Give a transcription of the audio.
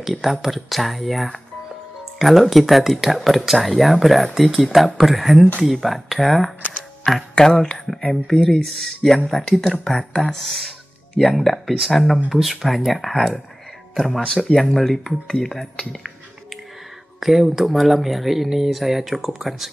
Kita percaya. Kalau kita tidak percaya, berarti kita berhenti pada akal dan empiris yang tadi terbatas, yang tidak bisa nembus banyak hal, termasuk yang meliputi tadi. Oke, untuk malam hari ini saya cukupkan.